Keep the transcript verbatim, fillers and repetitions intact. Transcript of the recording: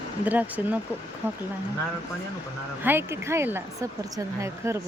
द्राक्ष नको, खोकला आहे. नारळ पाणी आणू का नारळ? हाय की खायला सफरचंद हाय, खरबूज.